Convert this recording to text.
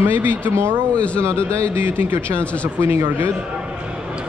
Maybe tomorrow is another day. Do you think your chances of winning are good?